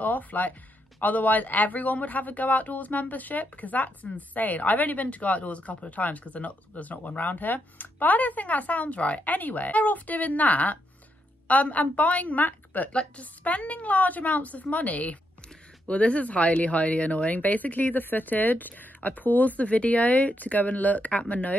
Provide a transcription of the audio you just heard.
Off. Like, otherwise everyone would have a Go Outdoors membership, because that's insane. I've only been to Go Outdoors a couple of times because there's not one round here, but I don't think that sounds right. Anyway, they're off doing that and buying MacBook, like just spending large amounts of money. Well, this is highly, highly annoying. Basically, the footage, I paused the video to go and look at my notes.